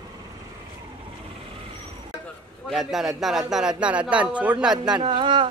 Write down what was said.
ये अदनान अदनान अदनान अदनान अदनान छोड़ ना अदनान।